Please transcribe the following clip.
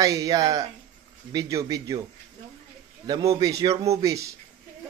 Ay, yeah. Video, video. The movies, your movies.